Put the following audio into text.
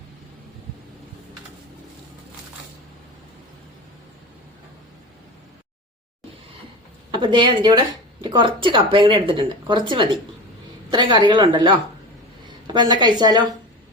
അപ്പം ദേ അതിന്റെ കൂടെ കുറച്ച് കപ്പയും കൂടെ എടുത്തിട്ടുണ്ട്. കുറച്ച് മതി, ഇത്രയും കറികളുണ്ടല്ലോ. അപ്പം എന്നാ കഴിച്ചാലോ?